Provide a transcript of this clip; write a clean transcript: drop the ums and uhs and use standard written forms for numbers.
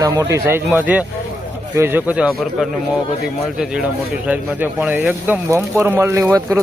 મોટી સાઈઝમાં છે. જોઈ શકો છો, આ પ્રકારની માવાપતિ માલ છે, ઝીણા મોટી સાઈઝમાં છે, પણ એકદમ બમ્પર માલની વાત કરું.